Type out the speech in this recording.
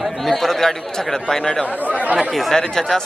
मी परत गाडी छकड्यात पाय नाही डाऊन. नक्कीच. डायरेक्ट त्याच्या.